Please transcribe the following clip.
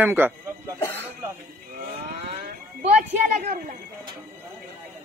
नेमका? बचिया।